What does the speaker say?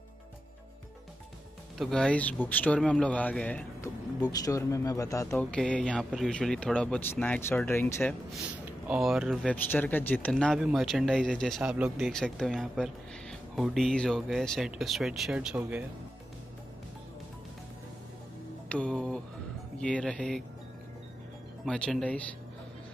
तो guys book store में हम लोग आ गए हैं। तो बुक स्टोर में मैं बताता हूँ कि यहाँ पर यूजुअली थोड़ा बहुत स्नैक्स और ड्रिंक्स है, और वेबस्टर का जितना भी मर्चेंडाइज है, जैसा आप लोग देख सकते हो यहाँ पर हुडीज़ हो गए, स्वेट शर्ट्स हो गए। तो ये रहे मर्चेंडाइज।